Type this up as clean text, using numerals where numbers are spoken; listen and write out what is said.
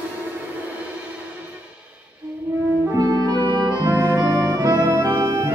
(no speech)